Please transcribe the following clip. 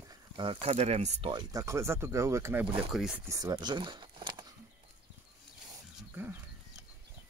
Kada ren stoji. Dakle, zato ga je uvek najbolje koristiti svežeg.